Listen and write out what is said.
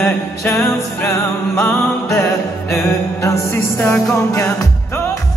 Känns främmande nu den sista gången.